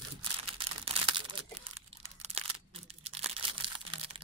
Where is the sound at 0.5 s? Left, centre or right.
Centre.